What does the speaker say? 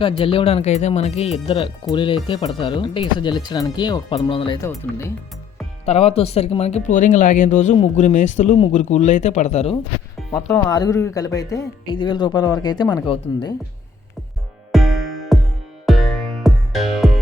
ఇంకా జల్లివ్వడానికి అయితే మనకి ఇద్దరు కూలీలు అయితే పడతారు. అంటే ఇసుక జల్లించడానికి ఒక 1300 అయితే అవుతుంది. తర్వాత వచ్చేసరికి మనకి ఫ్లోరింగ్ లాగిన రోజు ముగ్గురు మేస్తులు, ముగ్గురు కూలీలు అయితే పడతారు. మొత్తం ఆరుగురు కలిపి అయితే 5000 రూపాయల వరకు అయితే మనకు అవుతుంది.